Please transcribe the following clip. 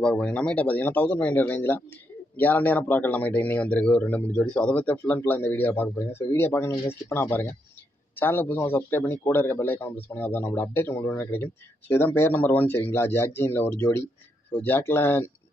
பார்க்க போறீங்க. நம்மகிட்ட பார்த்தீங்கன்னா 1500 ரேஞ்சில் கேரண்டியான புறாக்கள் நம்மகிட்ட இன்றைக்கி வந்திருக்கு ஒரு 2-3 ஜோடி. ஸோ அதை பற்றி ஃபுல் அண்ட் ஃபுல்லாக இந்த வீடியோ பார்க்க போகிறீங்க. ஸோ வீடியோ பார்க்கணும் ஸ்கிப் பண்ணா பாருங்கள். சேனலை புதுசாக சப்ஸ்கிரைப் பண்ணி கூட இருக்க bell icon press பண்ணுங்க. அதான் நம்மளோட அப்டேட் உங்களுக்கு கிடைக்கும். ஸோ இதான் பேர் நம்பர் 1 சரிங்களா. ஜாக் ஜீனில் ஒரு ஜோடி. ஸோ ஜாக்கில்